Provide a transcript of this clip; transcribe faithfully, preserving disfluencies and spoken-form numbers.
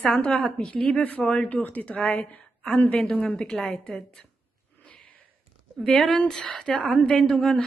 Sandra hat mich liebevoll durch die drei Anwendungen begleitet. Während der Anwendungen